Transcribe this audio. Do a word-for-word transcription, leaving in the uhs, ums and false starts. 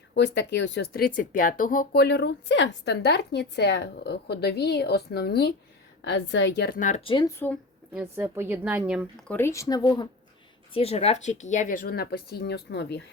Ось такий ось ось тридцять п'ятого кольору. Це стандартні, це ходові, основні, з ярнар джинсу, з поєднанням коричневого. Ці жирафчики я в'яжу на постійній основі.